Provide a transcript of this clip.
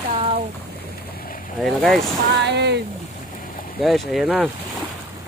Ayan na guys. Guys, ayan na.